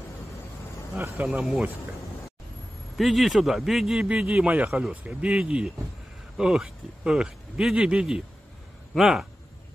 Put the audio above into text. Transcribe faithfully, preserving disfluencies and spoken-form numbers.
Ах, она моська. Беги сюда, беги, беги, моя холёска, беги. Ох ты, ох ты, беги, беги. На.